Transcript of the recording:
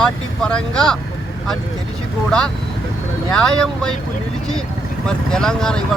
Party పరంగా అని తెలిసి కూడా న్యాయం వైపు నిలిచి మరి తెలంగాణ ఇవాళ.